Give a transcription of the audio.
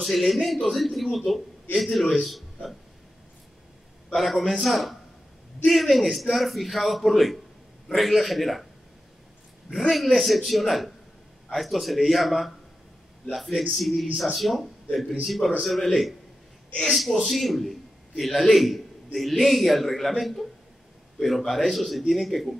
Elementos del tributo, este lo es, para comenzar, deben estar fijados por ley. Regla general. Regla excepcional. A esto se le llama la flexibilización del principio de reserva de ley. Es posible que la ley delegue al reglamento, pero para eso se tienen que cumplir.